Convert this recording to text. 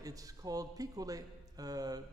It's called Piccole.